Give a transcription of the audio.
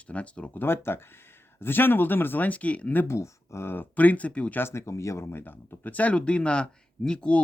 2014 року. Давайте так. Звичайно, Володимир Зеленський не був, в принципі, учасником Євромайдану. Тобто ця людина ніколи.